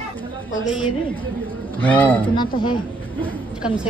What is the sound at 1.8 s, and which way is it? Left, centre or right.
Speech, centre.